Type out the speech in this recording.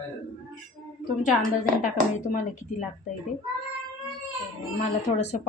तुमच्या अंदाजाने टाका, म्हणजे तुम्हाला किती लागतं आहे ते. तर मला थोडंसं.